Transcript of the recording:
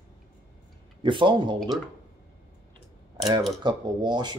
Your phone holder. I have a couple of washers.